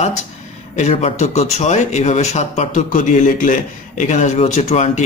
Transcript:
5, এটার পার্থক্য 6, এইভাবে 7 পার্থক্য দিয়ে লিখলে এখানে আসবে হচ্ছে 20।